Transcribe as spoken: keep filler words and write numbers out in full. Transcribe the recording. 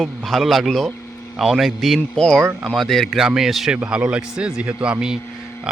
ভালো লাগলো, অনেক দিন পর আমাদের গ্রামে এসে ভালো লাগছে। যেহেতু আমি।